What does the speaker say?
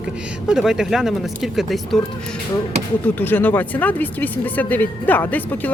Ну, давайте глянемо, наскільки десь торт, отут уже нова ціна 289, да, десь по кілограму.